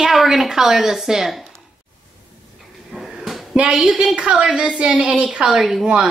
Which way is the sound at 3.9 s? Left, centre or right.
Right.